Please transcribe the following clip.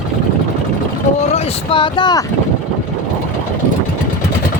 Puro espada.